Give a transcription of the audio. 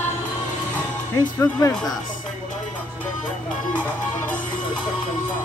Facebook Veritas.